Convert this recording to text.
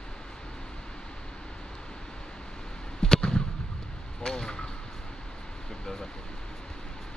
Oh, kyllä.